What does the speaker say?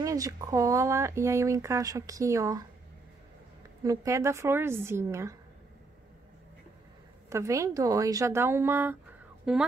De cola, e aí eu encaixo aqui, ó, no pé da florzinha. Tá vendo? Ó, e já dá uma